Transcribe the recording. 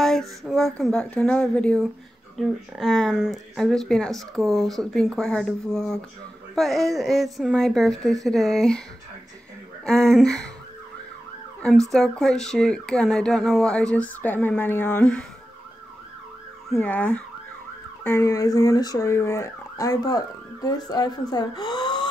Guys, welcome back to another video. I've just been at school, so it's been quite hard to vlog. But it is my birthday today, and I'm still quite shook, and I don't know what I just spent my money on. Yeah. Anyways, I'm going to show you it. I bought this iPhone 7.